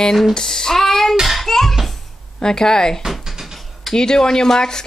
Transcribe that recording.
And this. Okay. You do on your marks,